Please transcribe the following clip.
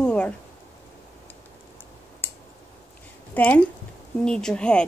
Ruler. Then you need your head.